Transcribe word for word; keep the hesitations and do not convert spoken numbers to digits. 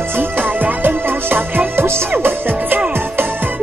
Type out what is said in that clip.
鸡大牙缘投小开不是我的菜。